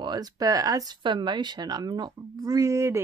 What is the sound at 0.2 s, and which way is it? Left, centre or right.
A woman's voice, right.